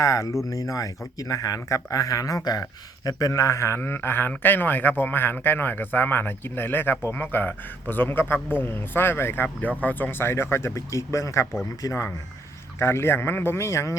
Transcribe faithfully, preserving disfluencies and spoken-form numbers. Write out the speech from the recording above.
รุ่นนี้น้อยเขากินอาหารครับอาหารเขาก็ให้เป็นอาหารอาหารไก่น้อยครับผมอาหารไก่น้อยก็สามารถให้กินได้เลยครับผมเขาก็ผสมกับผักบุ้งซอยไว้ครับเดี๋ยวเขาสงสัยเดี๋ยวเขาจะไปจิกเบิ้งครับผมพี่น้อง การเลี้ยงมันบ่มีหยัง